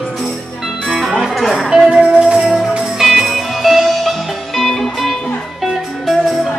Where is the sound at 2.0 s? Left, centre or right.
Centre.